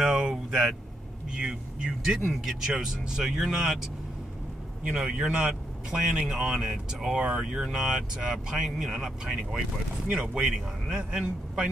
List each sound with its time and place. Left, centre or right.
0.0 s a sound: centre
1.3 s speech: centre
2.0 s speech: centre